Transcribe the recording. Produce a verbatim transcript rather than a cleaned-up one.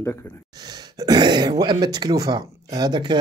واما التكلفة هذاك.